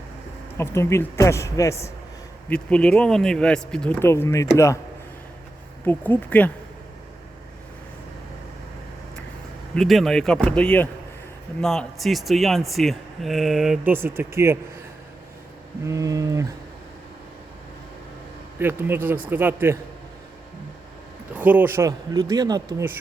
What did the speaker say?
Автомобіль теж весь відполірований, весь підготовлений для покупки. Людина, яка продає на цій стоянці, досить таки, як то можна так сказати, хороша людина, тому що